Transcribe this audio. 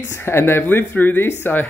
And they've lived through this, so